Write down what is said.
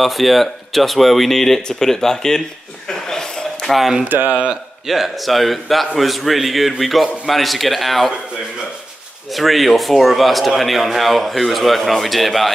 Yeah, just where we need it to put it back in. And yeah, so that was really good. We managed to get it out. 3 or 4 of us, depending on who was working on it. We did it about